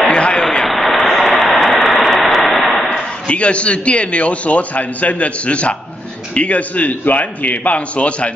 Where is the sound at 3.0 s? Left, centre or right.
Left.